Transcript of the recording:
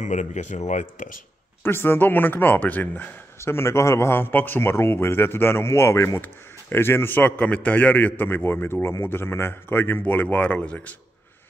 Tämmönen, mikä sinne laittaisi. Pistetään tommonen knaapi sinne. Se menee kahdella vähän paksumman ruuviin. Eli tietty tää on muovi, mut ei siihen nyt saakkaan mitään järjettömiä voimia tulla, muuten se menee kaikin puolin vaaralliseksi.